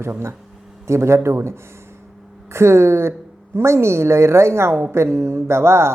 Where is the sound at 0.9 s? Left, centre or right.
Right.